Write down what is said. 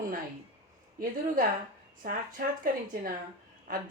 ఉన్నాయి. ఎదురుగా సాక్షాత్కరించిన.